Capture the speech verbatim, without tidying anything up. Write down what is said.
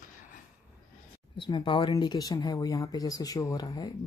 इसमें power indication है वो यहाँ पे जैसे शो हो रहा है।